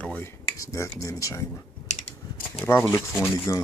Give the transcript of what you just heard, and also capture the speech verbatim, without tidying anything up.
The way, it's nothing in the chamber. If I was looking for any guns.